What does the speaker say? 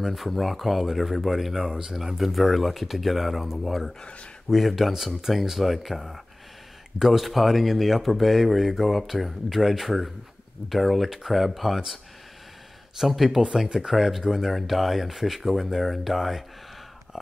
From Rock Hall that everybody knows, and I've been very lucky to get out on the water. We have done some things like ghost potting in the Upper Bay, where you go up to dredge for derelict crab pots. Some people think the crabs go in there and die and fish go in there and die.